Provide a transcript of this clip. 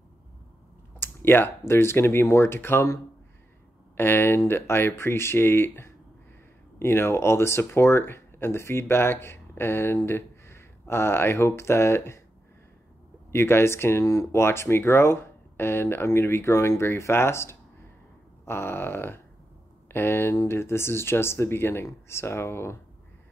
Yeah, there's going to be more to come, and I appreciate, you know, all the support and the feedback, and I hope that you guys can watch me grow, and I'm going to be growing very fast. And this is just the beginning. So.